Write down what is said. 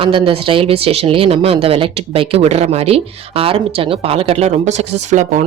அந்தந்த ரயில்வே ஸ்டேஷன்லேயே நம்ம அந்த எலக்ட்ரிக் பைக்கை விடுற மாதிரி ஆரம்பித்தாங்க. பாலக்காட்டில் ரொம்ப சக்ஸஸ்ஃபுல்லாக போன.